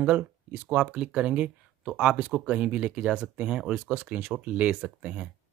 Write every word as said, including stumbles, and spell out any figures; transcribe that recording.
इसको आप क्लिक करेंगे तो आप इसको कहीं भी लेके जा सकते हैं और इसका स्क्रीनशॉट ले सकते हैं।